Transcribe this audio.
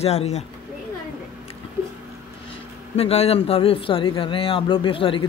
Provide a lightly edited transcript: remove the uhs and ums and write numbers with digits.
जा रही है। मैं गाइस हम तभी इफ्तारी कर रहे हैं, आप लोग भी इफ्तारी की।